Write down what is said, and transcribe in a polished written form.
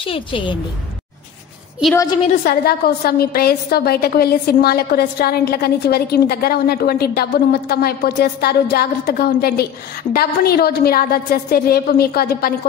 Share చేయండి. ఈ రోజు మీరు సరదా కోసం మీ ప్రేయస్తో బయటకు వెళ్లి సినిమాలకు, రెస్టారెంట్లకని చివరికి మీ దగ్గర ఉన్నటువంటి డబ్బును మొత్తం అయిపోచేస్తారు. జాగ్రత్తగా ఉండండి. డబ్బుని ఈ రోజు మీరు ఆదా చేస్తే రేపు మీకు అది పనికి.